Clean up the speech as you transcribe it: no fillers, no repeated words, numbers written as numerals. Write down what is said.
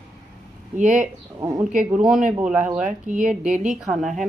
ये उनके गुरुओं ने बोला हुआ है कि ये डेली खाना है।